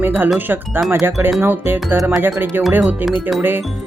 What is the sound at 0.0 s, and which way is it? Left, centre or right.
Speech, right.